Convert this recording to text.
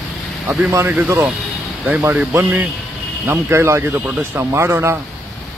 ಅಭಿಮಾನಿಗಳಿದ್ರು ದಯಮಾಡಿ ಬನ್ನಿ, ನಮ್ಮ ಕೈಲಾಗಿದ್ದು ಪ್ರೊಟೆಸ್ಟ್ ಮಾಡೋಣ.